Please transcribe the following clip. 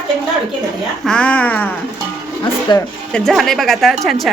लाडू केले या. हा, मस्त. तर झालंय बघा आता छान छान.